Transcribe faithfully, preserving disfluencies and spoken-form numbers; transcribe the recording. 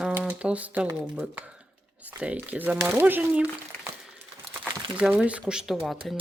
Толстолобик. Стейки заморожені. Взяли скуштувати.